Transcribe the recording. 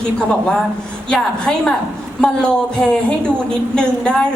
ทิพย์เขาบอกว่า อยากให้แบบมา role play ให้ดูนิดนึงได้